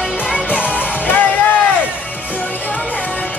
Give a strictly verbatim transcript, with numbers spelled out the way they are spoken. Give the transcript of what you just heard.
Katie!